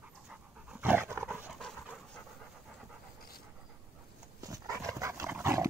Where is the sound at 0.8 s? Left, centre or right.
Right.